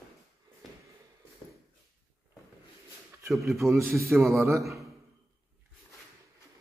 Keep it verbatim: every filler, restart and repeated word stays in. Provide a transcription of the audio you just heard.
Тёплый polni sistemalari.